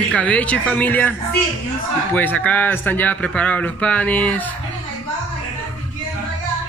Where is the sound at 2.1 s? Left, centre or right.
Centre.